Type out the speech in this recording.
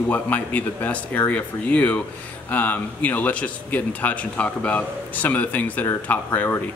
What might be the best area for you, you know, let's just get in touch and talk about some of the things that are top priority.